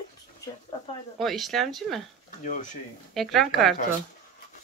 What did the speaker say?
Pardon. O işlemci mi? Yok şey. Ekran kartı o.